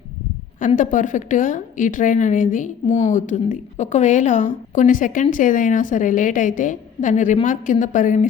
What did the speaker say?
అంత పర్ఫెక్ట్గా ఈ ట్రైన్ అనేది మూవ్ అవుతుంది. ఒకవేళ కొన్ని సెకండ్స్ ఏదైనా సరే లేట్ అయితే దాన్ని రిమార్క్ కింద పరిగణిస్తారు.